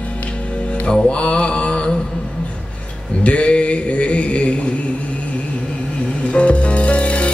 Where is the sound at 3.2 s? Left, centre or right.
Left.